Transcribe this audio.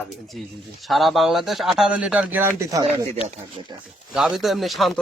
জি জি জি, সারা Bangladesh 18 litre guarantee থাকবে। Guarantee দেওয়া থাকবে এটা। গাভী তো এমনি শান্ত।